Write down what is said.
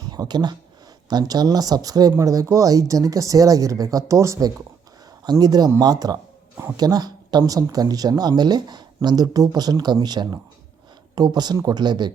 ಓಕೆನಾ? ನನ್ನ ಚಾನಲ್ನ ಸಬ್ಸ್ಕ್ರೈಬ್ ಮಾಡಬೇಕು, 5 ಜನಕ್ಕೆ ಸೇರಾಗಿರಬೇಕು, ಅದು ತೋರಿಸ್ಬೇಕು. ಹಂಗಿದ್ರೆ ಮಾತ್ರ, ಓಕೆನಾ? Terms and condition. ಆಮೇಲೆ ನಂದು 2% ಕಮಿಷನ್ನು, 2% ಕೊಡಲೇಬೇಕು.